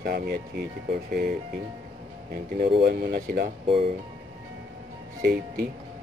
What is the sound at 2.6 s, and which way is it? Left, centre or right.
Speech, right.